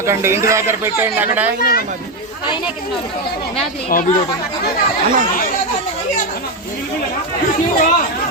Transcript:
ఇంటి దగ్గర పెట్టేయండి అక్కడ.